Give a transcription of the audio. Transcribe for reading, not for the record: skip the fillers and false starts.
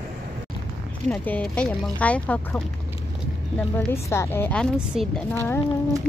Nó chỉ bây giờ mình cái khó không. Number list ấy ăn xin nó.